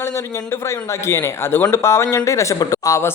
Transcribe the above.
ഇന്നൊരു ഞണ്ട് ഫ്രൈ ഉണ്ടാക്കിയേനെ. അതുകൊണ്ട് പാവം ഞണ്ട് രക്ഷപ്പെട്ടു.